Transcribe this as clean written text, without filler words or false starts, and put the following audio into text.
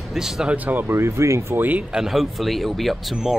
This is the hotel I'll be reviewing for you, and hopefully it will be up tomorrow.